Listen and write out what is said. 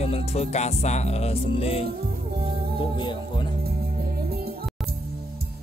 ខ្ញុំនឹងធ្វើការសាកសំឡេងពួកវាបងប្អូនណា។